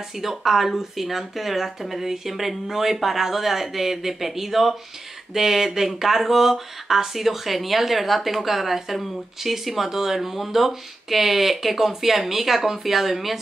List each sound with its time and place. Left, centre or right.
0.2 s speech: centre